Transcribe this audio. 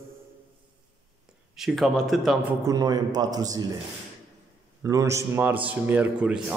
Și cam atât am făcut noi în 4 zile. Luni și marți și miercuri.